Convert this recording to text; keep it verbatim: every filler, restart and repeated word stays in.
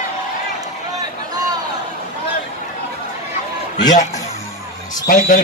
Iya, spike dari.